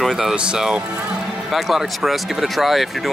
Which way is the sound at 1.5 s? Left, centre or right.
Centre.